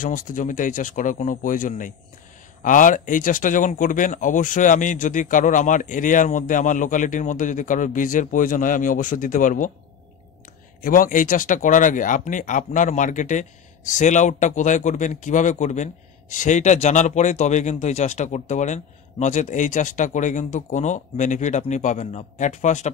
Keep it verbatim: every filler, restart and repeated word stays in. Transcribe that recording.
সমস্ত জমিতে এই চাষ করার কোনো প্রয়োজন নেই। আর এই চাষটা যখন করবেন, অবশ্যই আমি যদি কারোর আমার এরিয়ার মধ্যে, আমার লোকালিটির মধ্যে যদি কারোর বীজের প্রয়োজন হয়, আমি অবশ্যই দিতে পারবো। এবং এই চাষটা করার আগে আপনি আপনার মার্কেটে সেল আউটটা কোথায় করবেন, কিভাবে করবেন, সেইটা জানার পরে তবে কিন্তু এই চাষটা করতে পারেন, নচেত এই চাষটা করে কিন্তু কোনো বেনিফিট আপনি পাবেন না। At first.